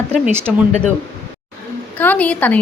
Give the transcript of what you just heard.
మాత్రం ఇష్టం ఉండదు. కానీ తన